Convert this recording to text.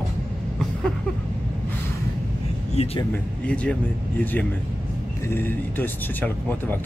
Jedziemy, jedziemy, jedziemy. I to jest trzecia lokomotywa,